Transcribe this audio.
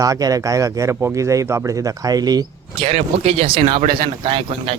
આ ક્યારે કાંઈ ઘેરે પોગી જાય તો આપણે સીધા ખાઈ લઈ. ઘેરે પોગી જશે ને આપણે છે ને કાંઈ કોઈને કાંઈ.